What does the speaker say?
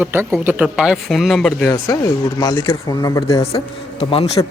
কবুতরটার পায়ে phone number দেওয়া আছে, ওর মালিকের ফোন নাম্বার দেওয়া আছে। তো মানুষের।